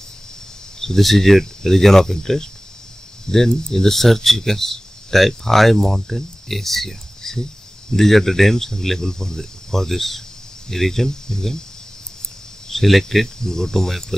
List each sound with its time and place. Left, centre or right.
0.7 s speech: centre
12.6 s speech: centre
13.4 s speech: centre